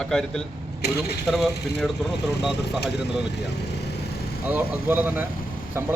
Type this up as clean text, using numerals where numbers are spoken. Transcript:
അക്കാര്യത്തിൽ ഒരു ഉത്തരവ് പിന്നീട് തുടർ ഉത്തരവുണ്ടാകാത്തൊരു സാഹചര്യം നിലനിൽക്കുകയാണ്. അതുപോലെ തന്നെ ശമ്പള.